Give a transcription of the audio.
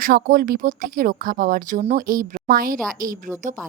সকল বিপদ থেকে রক্ষা পাওয়ার জন্য এই মায়েরা এই ব্রত পালন।